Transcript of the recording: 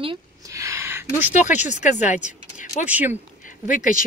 Ну, что хочу сказать. В общем, выкачали.